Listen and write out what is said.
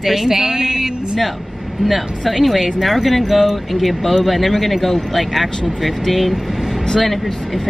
Stains on it? No, no. So anyways, now we're going to go and get boba, and then we're going to go actual thrifting. So then if